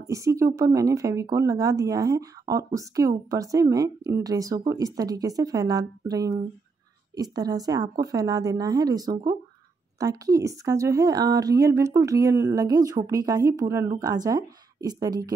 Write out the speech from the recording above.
इसी के ऊपर मैंने फेविकोल लगा दिया है और उसके ऊपर से मैं इन रेशों को इस तरीके से फैला रही हूँ। इस तरह से आपको फैला देना है रेशों को, ताकि इसका जो है रियल, बिल्कुल रियल लगे, झोपड़ी का ही पूरा लुक आ जाए इस तरीके।